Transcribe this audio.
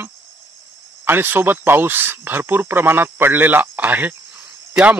आणि सोबत पाऊस भरपूर प्रमाणात पडलेला आहे. त्यामुळे.